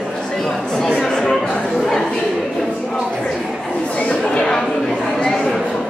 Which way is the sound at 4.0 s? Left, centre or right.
Left.